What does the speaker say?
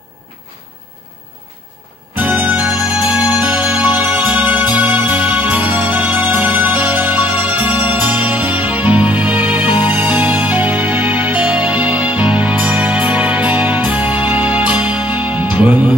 (no speech)